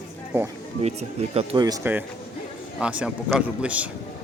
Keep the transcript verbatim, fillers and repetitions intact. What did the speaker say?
О, дивіться, яка тут вивіска є. А, я вам покажу ближче.